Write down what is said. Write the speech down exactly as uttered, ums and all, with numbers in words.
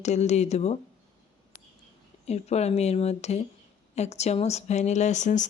তেল দিয়ে দেব। এরপর আমি এর মধ্যে এক চামচ ভ্যানিলা এসেন্স।